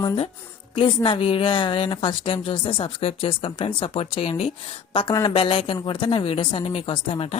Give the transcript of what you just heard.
ముందు ప్లీజ్ నా వీడియో ఎవరైనా ఫస్ట్ టైం చూస్తే సబ్స్క్రైబ్ చేసుకుని ఫ్రెండ్స్ సపోర్ట్ చేయండి. పక్కన ఉన్న బెల్ ఐకాన్ కొడితే నా వీడియోస్ అన్నీ మీకు వస్తాయన్నమాట.